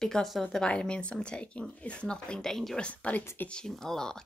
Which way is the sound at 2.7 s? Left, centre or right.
Left.